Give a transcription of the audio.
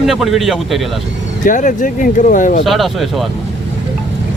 એમને પણ વિડીયા ઉતારેલા છે. ક્યારે ચેકિંગ કરવા આવ્યા હતા? 6:30 સવારમાં.